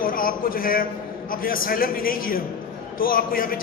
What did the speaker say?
और आपको जो है आपने असाइलम भी नहीं किया तो आपको यहाँ पे।